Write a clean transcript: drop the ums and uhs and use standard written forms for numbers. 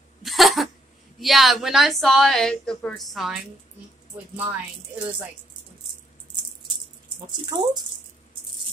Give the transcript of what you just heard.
Yeah, when I saw it the first time with mine, it was like, What's it called?